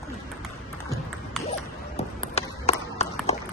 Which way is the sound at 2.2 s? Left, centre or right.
Centre.